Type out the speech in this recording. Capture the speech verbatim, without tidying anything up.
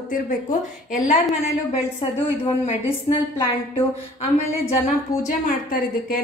ಗೊತ್ತಿರಬೇಕು, ಎಲ್ಲರ ಮನೇಲೂ ಬೆಳೆಸೋದು. ಇದು ಒಂದು ಮೆಡಿಸಿನಲ್ ಪ್ಲಾಂಟು. ಆಮೇಲೆ ಜನ ಪೂಜೆ ಮಾಡ್ತಾರೆ ಇದಕ್ಕೆ.